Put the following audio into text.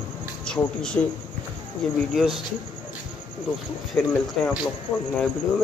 छोटी सी ये वीडियोस थी दोस्तों, फिर मिलते हैं आप लोग को नए वीडियो में।